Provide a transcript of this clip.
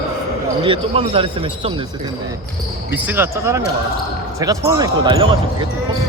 우리의 좀만 더 잘했으면 10점 냈을 텐데 미스가 짜잘한 게 많았어. 제가 처음에 그거 날려가지고 그게 좀 컸어.